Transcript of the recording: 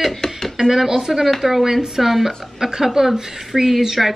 And then I'm also gonna throw in a cup of freeze-dried.